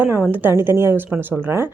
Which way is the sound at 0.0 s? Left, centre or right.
Right.